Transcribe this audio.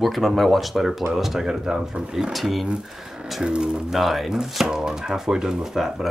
Working on my Watchlighter playlist. I got it down from 18 to 9, so I'm halfway done with that. But